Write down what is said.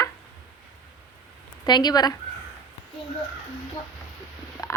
Thank you പറ.